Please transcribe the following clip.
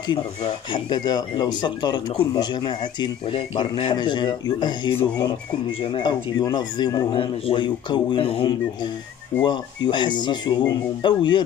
حبذا لو سطرت كل جماعة برنامجا يؤهلهم أو ينظمهم ويكونهم ويحسسهم أو.